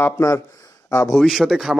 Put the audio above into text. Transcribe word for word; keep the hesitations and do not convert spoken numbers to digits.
আপনার ভবিষ্যতে খামার।